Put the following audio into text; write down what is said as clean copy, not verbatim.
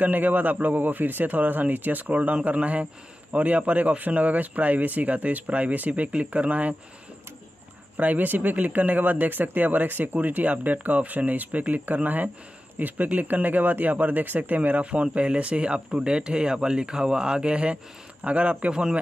करने के बाद आप लोगों को फिर से थोड़ा सा नीचे स्क्रॉल डाउन करना है और यहाँ पर एक ऑप्शन होगा इस प्राइवेसी का, तो इस प्राइवेसी पे क्लिक करना है। प्राइवेसी पे क्लिक करने के बाद देख सकते हैं यहाँ पर एक सिक्योरिटी अपडेट का ऑप्शन है, इस पर क्लिक करना है। इस पर क्लिक करने के बाद यहाँ पर देख सकते हैं मेरा फ़ोन पहले से ही up to date है, यहाँ पर लिखा हुआ आ गया है। अगर आपके फ़ोन में